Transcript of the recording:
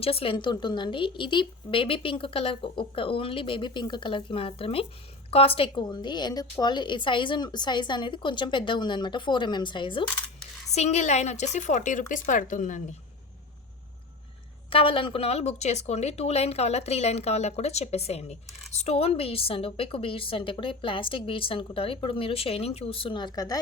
Inches length ఉంటుందండి. ఇది baby pink colour, ఒక్క only baby pink కలర్కి మాత్రమే కాస్ట్ ఎక్కువ ఉంది. అండ్ సైజ్ అనేది కొంచెం పెద్దగా ఉందన్నమాట. 4 mm size. Single line వచ్చేసి 40 రూపీస్ పడుతుందండి. కావాలనుకున్న వాళ్ళు బుక్ చేసుకోండి. 2 లైన్ కావాలా, 3 లైన్ కావాలా కూడా చెప్పేసేయండి. స్టోన్ బీడ్స్ అండి. ఒపెక్ బీడ్స్ అంటే కూడా ప్లాస్టిక్ బీడ్స్ అనుకుంటారు. ఇప్పుడు మీరు షైనింగ్ చూస్తున్నారు కదా.